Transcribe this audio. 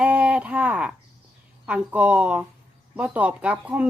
แต่ถ้า อังกอร์บ่ตอบกลับคอม